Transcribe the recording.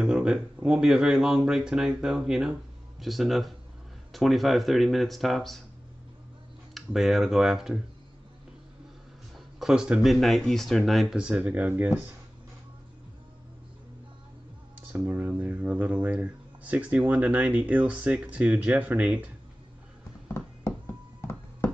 A little bit. Won't be a very long break tonight, though, you know? Just enough. 25, 30 minutes tops. But yeah, it'll go after. Close to midnight Eastern, 9 Pacific, I would guess. Somewhere around there, or a little later. 61 to 90, ill sick to Jeffernate.